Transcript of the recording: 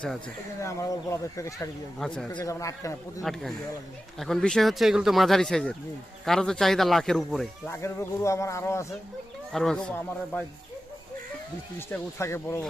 আচ্ছা। এই জন্য আমরা অল্প অল্প প্যাকেজ ছাড়ি দিই। আচ্ছা। প্যাকেজ আমরা আটকায় না, প্রতিদিন আটকায় না। বিক্রি করা লাগে। এখন বিষয় হচ্ছে এগুলো তো মাঝারি সাইজের, কারো তো চাহিদা লাখের উপরে। লাখের উপরে গরু আমার আরো আছে। আরো আছে। আমার বাড়ি 20-30টা গরু থাকে বড় বড়।